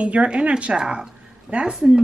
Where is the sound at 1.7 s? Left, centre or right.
Centre.